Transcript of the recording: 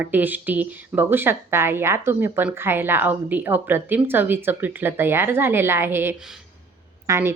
Tasty. बघू शकता, या तुम्ही पण खायला. अगदी अप्रतिम चवीचं पिठलं तयार झालेलं आहे. आणि.